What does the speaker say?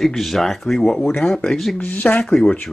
Exactly what would happen. It's exactly what you